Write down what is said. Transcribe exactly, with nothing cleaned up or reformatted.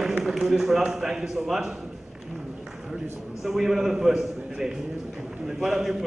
You could do this for us. Thank you so much. So we have another first today. There are quite a few.